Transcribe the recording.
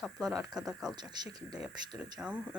Saplar arkada kalacak şekilde yapıştıracağım.